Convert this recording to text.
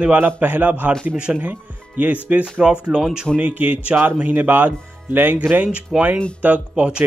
वाला पहला भारतीय मिशन है। ये स्पेसक्राफ्ट लॉन्च होने के 4 महीने बाद लैग्रेंज पॉइंट तक पहुंचे।